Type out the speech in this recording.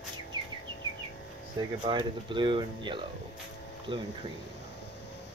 Say goodbye to the blue and yellow, blue and cream.